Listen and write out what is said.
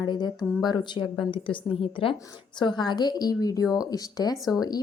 ಮಾಡಿದೆ, ತುಂಬ ರುಚಿಯಾಗಿ ಬಂದಿತ್ತು ಸ್ನೇಹಿತರೆ. ಸೊ ಹಾಗೆ ಈ ವಿಡಿಯೋ ಇಷ್ಟೇ. ಸೊ ಈ